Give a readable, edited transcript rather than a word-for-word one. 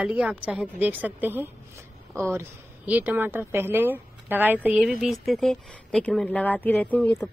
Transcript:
आप चाहें तो देख सकते हैं। और ये टमाटर पहले लगाए तो ये भी बीजते थे, लेकिन मैं लगाती रहती हूँ। ये तो।